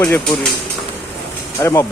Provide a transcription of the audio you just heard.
చెప్పుర్రి. అరే మా.